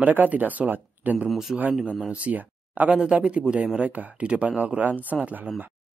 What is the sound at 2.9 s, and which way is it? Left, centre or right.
Speech, centre.